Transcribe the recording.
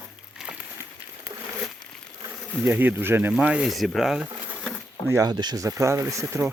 Ягід вже немає, зібрали. Ну, ягоди ще заправилися трохи.